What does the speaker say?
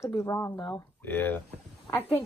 Could be wrong, though. Yeah. I think.